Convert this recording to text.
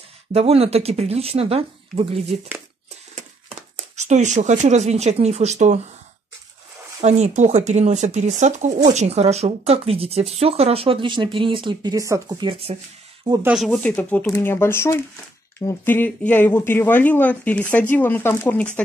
Довольно-таки прилично, да, выглядит. Что еще? Хочу развенчать мифы, что они плохо переносят пересадку. Очень хорошо. Как видите, все хорошо, отлично перенесли пересадку перцы. Вот даже вот этот вот у меня большой. Я его перевалила, пересадила. Ну, там корни, кстати,